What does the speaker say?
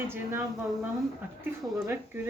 Cenab-ı Allah'ın aktif olarak görev